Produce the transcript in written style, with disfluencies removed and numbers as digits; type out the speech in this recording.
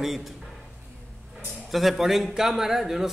Bonito. Entonces ponen cámara, yo no